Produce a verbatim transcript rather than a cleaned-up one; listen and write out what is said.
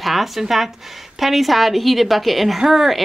Past. In fact, Penny's had a heated bucket in her